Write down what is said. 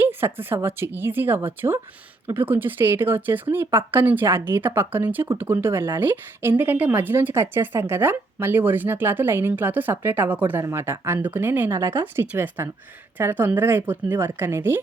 Success అవ్వచ్చు, ఈజీగా అవ్వచ్చు. ఇప్పుడు కొంచెం స్ట్రైట్గా వచ్చేసుకుని పక్క నుంచి ఆ గీత పక్క నుంచి కుట్టుకుంటూ వెళ్ళాలి. ఎందుకంటే మధ్యలోంచి కట్ చేస్తాం కదా, మళ్ళీ original cloth lining cloth separate అవ్వకూడదు అనమాట. అందుకనే నేను అలాగా స్టిచ్ వేస్తాను. చాలా తొందరగా అయిపోతుంది వర్క్ అనేది.